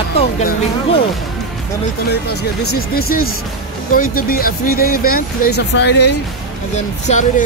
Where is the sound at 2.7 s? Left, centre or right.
Left.